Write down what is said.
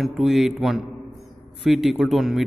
281 feet equal to 1 meter.